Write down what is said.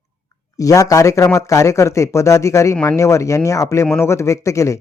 या कार्यक्रमात कार्यकर्ते, पदाधिकारी, मान्यवर यांनी आपले मनोगत व्यक्त केले.